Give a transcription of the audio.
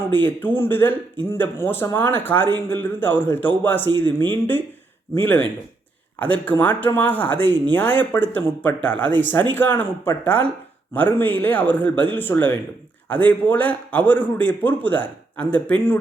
தூண்டுதல் இந்த மோசமான காரியங்களிலிருந்து அவர்கள் தௌபா செய்து மீண்டு மீள வேண்டும். அதற்கு மாற்றமாக அதை நியாயப்படுத்த முற்பட்டால், அதை சரிகாண முற்பட்டால் மறுமையிலே அவர்கள் பதில் சொல்ல வேண்டும். அதே போல அவர்களுடைய பொறுப்புதாரி, அந்த பெண்ணுடைய.